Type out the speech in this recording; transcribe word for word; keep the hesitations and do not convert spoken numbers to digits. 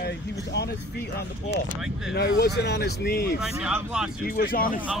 He was on his feet on the ball. No, he wasn't on his knees. He was on his.